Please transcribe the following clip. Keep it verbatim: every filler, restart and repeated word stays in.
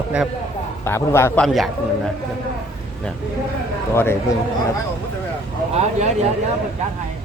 นะครับ ป่าเพิ่นว่าความอยากนั่นนะ นะ ก็ได้เบิ่งนะครับ เดี๋ยวเดี๋ยวเดี๋ยวผมจัดให้